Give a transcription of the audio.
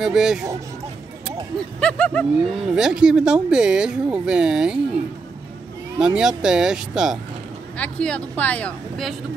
Meu beijo. Vem aqui me dá um beijo, vem. Na minha testa. Aqui, ó, do pai, ó. O beijo do